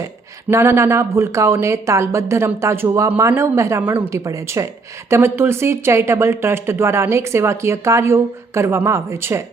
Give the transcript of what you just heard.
નાના નાના ભૂલકાઓને તાલબદ્ધ રમતા જોવા માનવ મહેરામણ ઉમટી પડે છે. તેમજ તુલસી ચેરિટેબલ ટ્રસ્ટ દ્વારા અનેક સેવાકીય કાર્યો કરવામાં આવે છે.